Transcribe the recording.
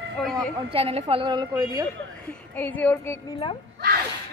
ওর চ্যানেলে ফলো করে দিও। এই যে ওর কেক নিলাম।